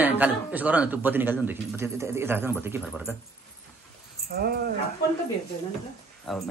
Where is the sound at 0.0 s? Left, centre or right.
Centre.